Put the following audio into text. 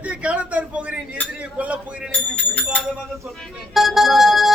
காணத்தான் போகிறேன், எதிரியை கொல்லப் போகிறேன் என்று பிடிவாதமாக சொல்றீங்க.